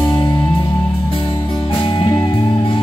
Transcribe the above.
(no speech)